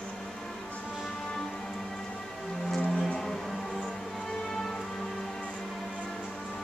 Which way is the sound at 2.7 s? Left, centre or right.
Centre.